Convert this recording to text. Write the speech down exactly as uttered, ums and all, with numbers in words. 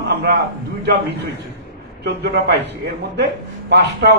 আমরা দুইটা মিস হয়েছে, চোদ্দটা পাইছি, এর মধ্যে পাঁচটা।